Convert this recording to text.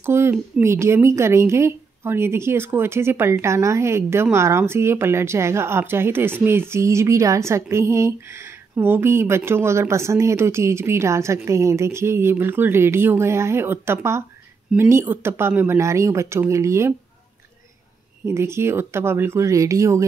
इसको मीडियम ही करेंगे। और ये देखिए इसको अच्छे से पलटाना है, एकदम आराम से ये पलट जाएगा। आप चाहे तो इसमें चीज़ भी डाल सकते हैं, वो भी बच्चों को अगर पसंद है तो चीज़ भी डाल सकते हैं। देखिए ये बिल्कुल रेडी हो गया है उत्तपा, मिनी उत्तपा मैं बना रही हूँ बच्चों के लिए। ये देखिए उत्तपा बिल्कुल रेडी हो गया।